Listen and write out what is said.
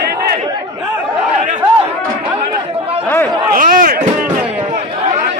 เฮ้ย